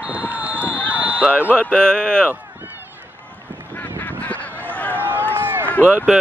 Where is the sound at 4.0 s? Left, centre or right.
Left.